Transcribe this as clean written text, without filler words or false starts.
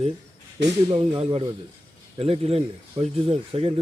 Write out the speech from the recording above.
NT block 4 ward வருது. LIT line first division, second.